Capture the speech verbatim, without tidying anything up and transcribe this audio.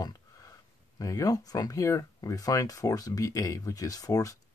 There you go. From here we find force B A, which is force